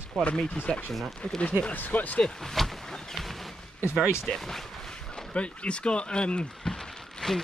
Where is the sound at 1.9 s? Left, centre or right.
Left.